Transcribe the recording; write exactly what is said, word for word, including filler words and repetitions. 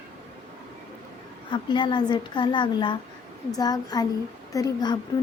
आपल्याला झटका लागला, जाग आली तरी घाबरू.